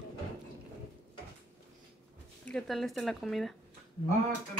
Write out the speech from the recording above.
¿Qué tal está la comida?